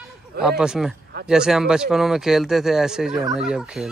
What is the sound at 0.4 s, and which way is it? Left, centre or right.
Speech, centre.